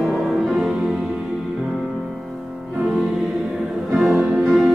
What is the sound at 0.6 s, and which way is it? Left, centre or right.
Music, centre.